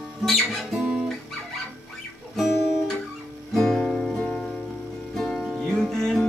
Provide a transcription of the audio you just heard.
You.